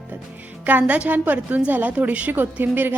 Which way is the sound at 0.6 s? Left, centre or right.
Right.